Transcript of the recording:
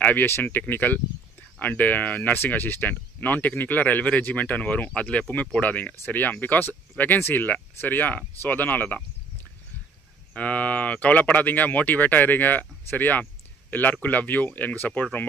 Aviation technical and nursing assistant. நான் டெக்னிக்கலாக railway ரெஜிமெண்ட்னு வரும், அதில் எப்பவுமே போடாதீங்க, சரியா? Because vacancy இல்லை, சரியா? ஸோ அதனால தான். கவலைப்படாதீங்க, மோட்டிவேட்டாக இருங்க, சரியா? எல்லாருக்கும் லவ் you. எனக்கு சப்போர்ட் ரொம்ப.